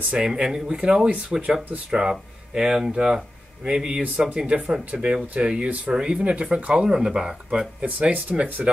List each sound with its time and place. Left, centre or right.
0.1 s speech: centre
7.8 s speech: right